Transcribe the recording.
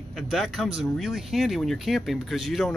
And that comes in really handy when you're camping because you don't